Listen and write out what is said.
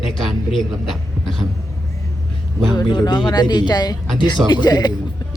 ในการเรียงลำดับนะครับ วางเมโลดี้ได้ดี อันที่สองก็คือ